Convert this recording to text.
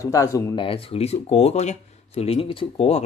Chúng ta dùng để xử lý sự cố các nhé, xử lý những cái sự cố hoặc.